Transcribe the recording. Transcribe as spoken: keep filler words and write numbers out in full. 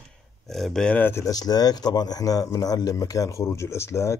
بيانات الأسلاك. طبعا إحنا بنعلم مكان خروج الأسلاك.